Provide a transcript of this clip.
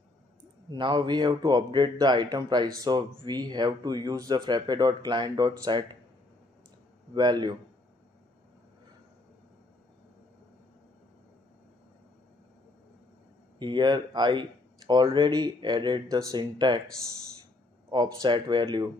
Now we have to update the item price, so we have to use the frappe.client.setValue. Here I already added the syntax of set value.